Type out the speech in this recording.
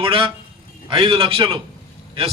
కూడా 5 లక్షలు.